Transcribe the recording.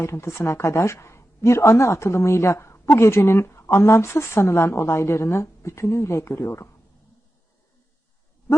Ayrıntısına kadar bir anı atılımıyla bu gecenin anlamsız sanılan olaylarını bütünüyle görüyorum.